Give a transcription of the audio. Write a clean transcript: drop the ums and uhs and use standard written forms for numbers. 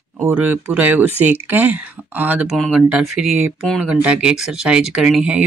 और पूरा यो सेक के आध पौन घंटा, फिर ये पौन घंटा की एक्सरसाइज करनी है।